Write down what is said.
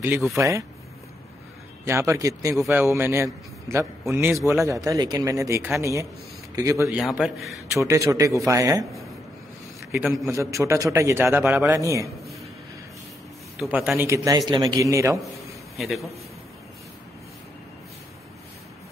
अगली गुफा है। यहाँ पर कितनी गुफा है वो मैंने मतलब 19 बोला जाता है, लेकिन मैंने देखा नहीं है क्योंकि यहाँ पर छोटे छोटे गुफाएं हैं एकदम, मतलब छोटा छोटा, ये ज़्यादा बड़ा बड़ा नहीं है, तो पता नहीं कितना है, इसलिए मैं गिन नहीं रहा हूँ। ये देखो।